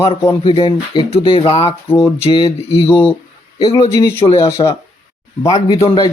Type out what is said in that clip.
Confident, একটুতে রাগ, ক্রোধ, জেদ, ইগো, এগুলো জিনিস চলে আসা, বাকবিতণ্ডায়।